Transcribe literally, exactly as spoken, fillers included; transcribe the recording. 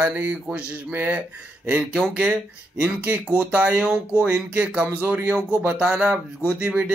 की कोशिश में है, क्योंकि इनकी कोताहियों को, इनके कमजोरियों को बताना गोदी मीडिया।